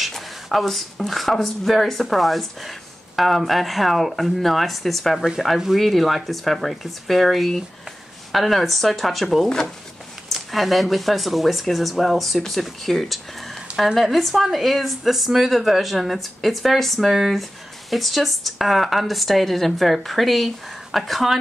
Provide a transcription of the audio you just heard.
I was very surprised at how nice this fabric. I really like this fabric. It's very, I don't know, it's so touchable. And then with those little whiskers as well, super, super cute. And then this one is the smoother version. It's very smooth. It's just understated and very pretty. I kind